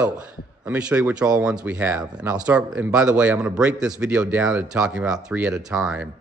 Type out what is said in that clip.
Let me show you which all ones we have. And I'll start, and by the way, I'm going to break this video down to talking about three at a time.